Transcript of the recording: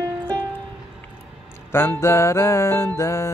Tandaran.